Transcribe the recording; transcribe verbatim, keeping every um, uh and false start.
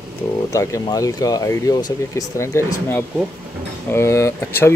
तो ताकि माल का आइडिया हो सके किस तरह का। इसमें आपको अच्छा भी।